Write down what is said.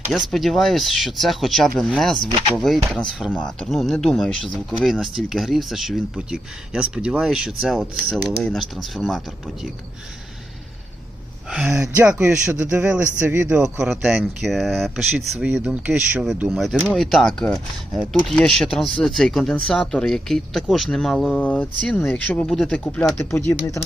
Я сподіваюся, що це хоча б не звуковий трансформатор. Ну, не думаю, що звуковий настільки грівся, що він потік. Я сподіваюся, що це от силовий наш трансформатор потік. Дякую, що додивились це відео коротеньке. Пишіть свої думки, що ви думаєте. Ну і так, тут є ще цей конденсатор, який також немало цінний. Якщо ви будете купляти подібний трансформатор,